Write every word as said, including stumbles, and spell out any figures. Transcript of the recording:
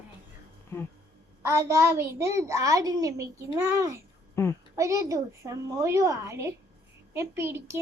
ഉം. അതായത് ആടിനെ മേയ്ക്കുന്ന ആളായിരുന്നു. ഉം. ഒരു ദിവസം ഒരു ആട് പിടിക്കുന്ന.